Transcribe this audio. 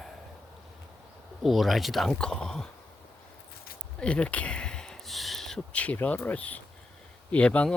우울하지도 않고 이렇게 숲 치료를 예방을.